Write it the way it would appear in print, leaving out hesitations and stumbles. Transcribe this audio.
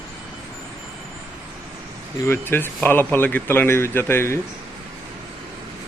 ఇవి వచ్చేసి పాల పళ్ళ గిత్తలు అనేవి జత ఇవి.